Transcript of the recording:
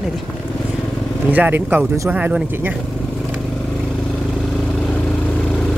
Này đi. Mình ra đến cầu tuyến số 2 luôn anh chị nhé.